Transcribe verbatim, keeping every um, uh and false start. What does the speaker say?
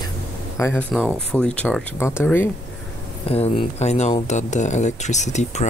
I have now fully charged battery, and I know that the electricity price